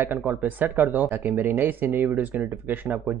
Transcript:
Icon call पे set कर दो ताकि मेरी नई से नई वीडियोस की नोटिफिकेशन आपको।